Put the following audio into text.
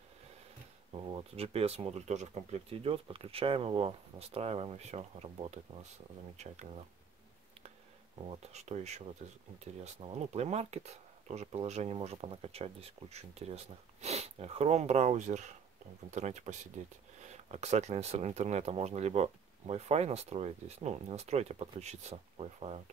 Вот. GPS модуль тоже в комплекте идет. Подключаем его, настраиваем, и все работает у нас замечательно. Вот. Что еще вот из интересного? Ну, Play Market. Тоже приложение можно понакачать. Здесь кучу интересных. Chrome браузер. Там в интернете посидеть. А касательно интернета можно либо Wi-Fi настроить здесь. Ну, не настроить, а подключиться к Wi-Fi.